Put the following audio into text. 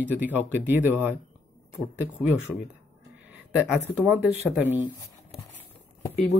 যদি কাউকে দিয়ে দেওয়া হয় পড়তে খুবই অসুবিধা। তাই আজকে তোমাদের সাথে আমি এই বই।